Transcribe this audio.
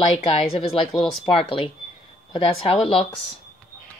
Light, guys, if it's like a little sparkly. But that's how it looks.